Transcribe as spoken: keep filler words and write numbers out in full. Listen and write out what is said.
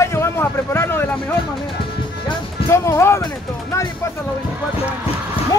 Año vamos a prepararnos de la mejor manera, ¿ya? Somos jóvenes todos, nadie pasa los veinticuatro años.